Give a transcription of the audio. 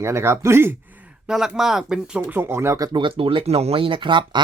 งั้นนะครับดูดิ น่ารักมากเป็นทรงออกแนวการ์ตูนการ์ตูนเล็กน้อยนะครับ